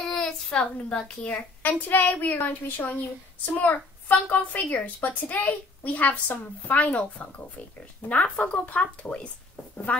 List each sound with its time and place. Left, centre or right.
0.1 s a child's voice: centre
1.3 s a woman's voice: left